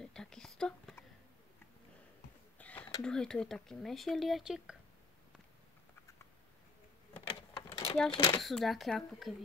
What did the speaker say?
Je takisto. Druhé tu je taký menší liačik. Ďalšie tu sú také ako keby.